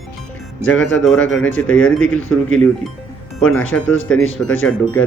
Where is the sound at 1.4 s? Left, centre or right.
Left.